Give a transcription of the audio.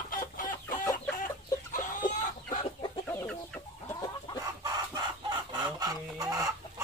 Okay.